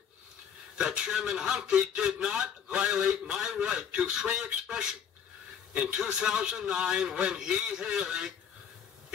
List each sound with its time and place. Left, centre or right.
0.7 s a man's voice: centre
5.9 s a man's voice: centre